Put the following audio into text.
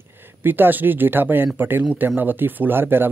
પિતાશ્રી જેઠાભાઈ એન પટેલનું તેમના વતી ફૂલહાર પહેરાવી.